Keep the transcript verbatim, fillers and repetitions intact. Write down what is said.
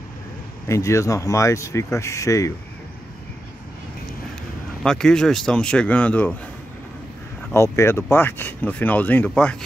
Em dias normais fica cheio. Aqui já estamos chegando ao pé do parque, no finalzinho do parque.